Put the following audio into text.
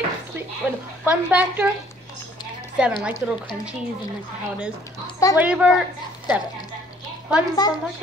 With fun factor, 7. Like the little crunchies and like how it is. Flavor, 7. Fun factor.